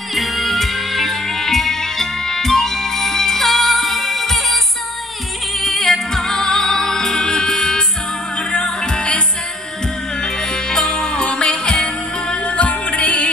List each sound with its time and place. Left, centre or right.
0.1 s music: centre
5.6 s music: centre
10.2 s music: centre